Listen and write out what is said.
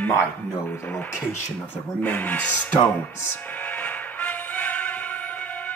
Might know the location of the remaining stones.